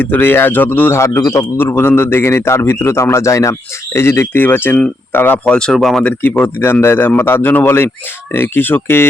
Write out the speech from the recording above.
ভিতরে যতদূর হাত ঢুকে ততদূর পর্যন্ত দেখে নিই, তার ভিতরে তো আমরা যাই না। এই যে দেখতেই পাচ্ছেন, তারা ফলস্বরূপ আমাদের কী প্রতিদান দেয়। তার জন্য বলে কৃষককে।